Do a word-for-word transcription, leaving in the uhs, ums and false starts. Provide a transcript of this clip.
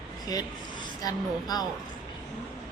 เคสกันหนูเข้า